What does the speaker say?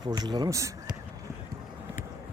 Sporcularımız.